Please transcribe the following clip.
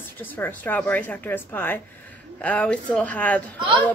Just for strawberries after his pie. We still had a little